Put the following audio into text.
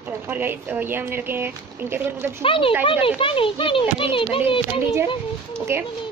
और गाइस ये हमने रखे हैं इनके मतलब शूज टाइप हो जाते हैं, ये बैंडेज है, ओके।